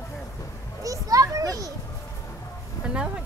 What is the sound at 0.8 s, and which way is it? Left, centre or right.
Speech, right.